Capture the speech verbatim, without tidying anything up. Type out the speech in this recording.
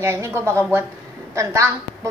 Kali ini gue bakal buat tentang.